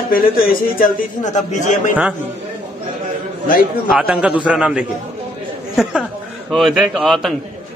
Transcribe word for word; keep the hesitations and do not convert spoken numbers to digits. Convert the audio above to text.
पहले तो ऐसे ही चलती थी ना, तब बीजीएमआई हाँ? लाइफ में। आतंक का दूसरा नाम देखिए। ओ देख आतंक।